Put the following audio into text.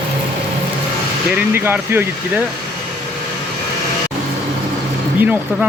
Derinlik artıyor gitgide. Bir noktadan